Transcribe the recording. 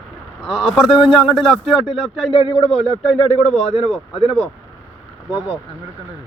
അപ്പുറത്ത് കഴിഞ്ഞാൽ അങ്ങോട്ട് left cut, left അതിന്റെ അടി കൂടെ പോ, ലെഫ്റ്റ് അതിന്റെ അടി കൂടെ പോ, അതിനെ പോ, അതിനെ പോ, പോ പോ.